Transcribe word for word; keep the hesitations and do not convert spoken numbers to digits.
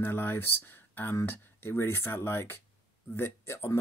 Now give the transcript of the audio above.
their lives, and it really felt like the, on the